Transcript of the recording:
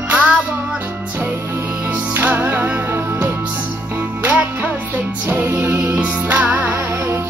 I wanna taste her lips, yeah, 'cause they taste like.